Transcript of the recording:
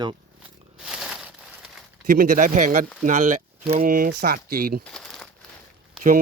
น้อง ที่มันจะได้แพงก็นั่นแหละ ช่วงสารทจีน ช่วง